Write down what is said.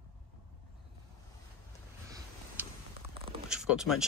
Which I forgot to mention.